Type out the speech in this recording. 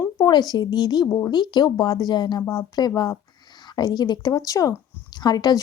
পড়েছে, দিদি বৌদি কেউ বাদ যায় না, বাপরে বাপ। আর এদিকে দেখতে পাচ্ছ হাঁড়িটা।